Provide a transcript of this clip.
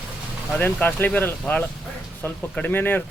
ಅದೇನು ಕಾಸ್ಟ್ಲಿ ಬರಲ್ಲ, ಭಾಳ ಸ್ವಲ್ಪ ಕಡಿಮೆನೇ ಇರ್ತದೆ.